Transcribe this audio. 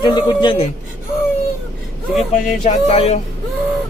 Yung likod niyan eh. Sige, pasensyaan tayo.